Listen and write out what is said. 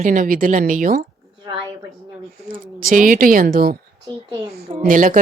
విధులన్నీయు వ్రాయబడిన విధులన్నీ చేయుటయందు చేయుటయందు. నిలకడ.